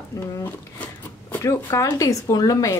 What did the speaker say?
ഒരു 1/4 ടീസ്പൂണിലും മേലെ.